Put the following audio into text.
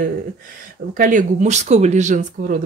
коллегу мужского или женского рода.